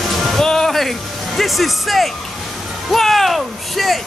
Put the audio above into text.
Oi, this is sick! Whoa, shit!